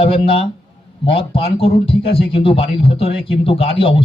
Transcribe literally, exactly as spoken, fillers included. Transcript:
যাবেন না, মদ পান করুন ঠিক আছে, কিন্তু বাড়ির ভেতরে, কিন্তু গাড়ি অবশ্যই।